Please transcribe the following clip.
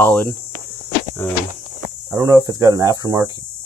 Solid. I don't know if it's got an aftermarket